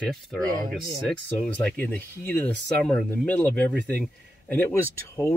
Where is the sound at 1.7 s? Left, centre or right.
Centre.